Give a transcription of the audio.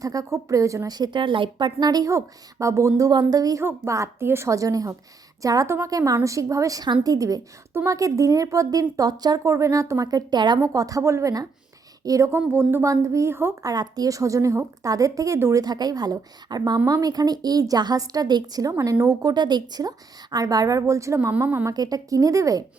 থাকা খুব প্রয়োজন, সেটা লাইফ পার্টনারই হোক বা বন্ধু বান্ধবী হোক বা আত্মীয় স্বজনই হোক, যারা তোমাকে মানসিকভাবে শান্তি দিবে, তোমাকে দিনের পর দিন টর্চার করবে না, তোমাকে ট্যাড়ামো কথা বলবে না, এরকম বন্ধু বান্ধবী হোক আর আত্মীয় স্বজনে হোক, তাদের থেকে দূরে থাকাই ভালো। আর মাম্মাম এখানে এই জাহাজটা দেখছিল, মানে নৌকোটা দেখছিল, আর বারবার বলছিল মাম্মাম আমাকে এটা কিনে দেবে।